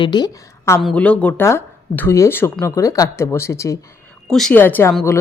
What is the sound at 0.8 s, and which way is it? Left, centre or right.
Speech, centre.